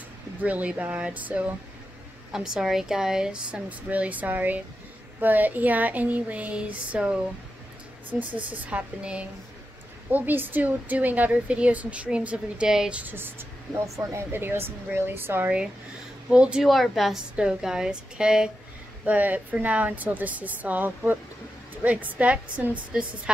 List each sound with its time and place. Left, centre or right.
0.4 s speech: centre
2.3 s a woman's voice: centre
13.0 s a woman's voice: right
13.8 s speech: right
14.3 s speech: right
16.3 s a woman's voice: centre
16.6 s a woman's voice: centre